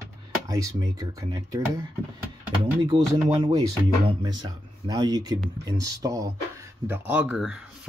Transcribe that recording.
Ice maker connector there. It only goes in one way, so you won't miss out. Now you could install the auger.